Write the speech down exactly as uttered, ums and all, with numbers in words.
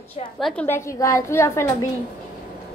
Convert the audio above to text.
Welcome back, you guys. We are finna be.